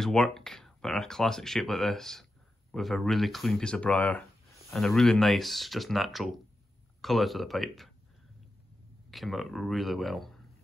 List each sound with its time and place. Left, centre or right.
0.0 s speech: centre
9.1 s speech: centre